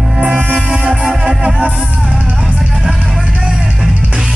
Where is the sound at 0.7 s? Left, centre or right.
Centre.